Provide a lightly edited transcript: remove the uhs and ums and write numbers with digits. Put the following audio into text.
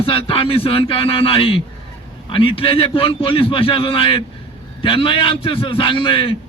असाल तर आम्ही सहन करणार नाही. आणि इथले जे कोण पोलीस प्रशासन आहेत त्यांनाही आमचं सांगणं आहे.